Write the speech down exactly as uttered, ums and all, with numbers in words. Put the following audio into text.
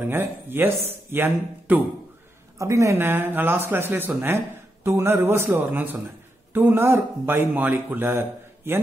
S N two அப்படின்னா என்ன? நான் லாஸ்ட் கிளாஸ்லேயே சொன்னேன், டூனா ரிவர்ஸ்ல வரணும்னு சொன்னேன். டூனா பை மாலிகுலர். என்.